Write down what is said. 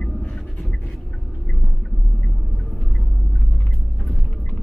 (no speech)